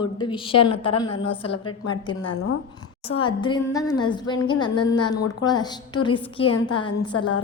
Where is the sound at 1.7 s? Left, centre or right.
Left.